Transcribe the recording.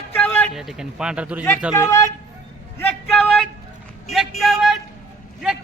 या ठिकाणी पांढरा तुरीची चालू आहे. 51, 51, 51.